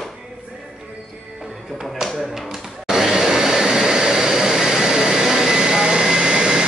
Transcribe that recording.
Tienes que ponerte de nuevo.